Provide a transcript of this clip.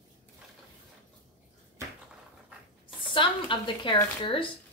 Some of the characters